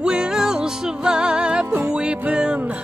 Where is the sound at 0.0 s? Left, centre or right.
Centre.